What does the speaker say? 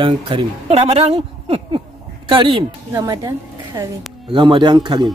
Karim. Ramadan Karim. Ramadan Karim. Ramadan Karim.